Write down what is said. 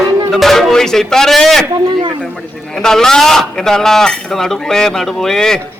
എന്റെ നടുപോയി ശൈത്താനേ, എന്റെ അള്ളാ, എന്റെ അള്ളാ, എന്റെ നടുപോയേ, നടുപോയേ.